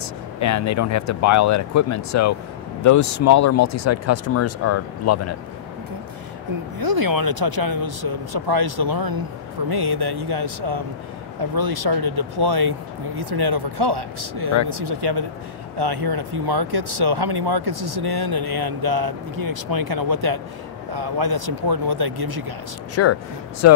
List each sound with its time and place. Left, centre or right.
0.4 s speech: left
6.8 s speech: right
23.0 s speech: left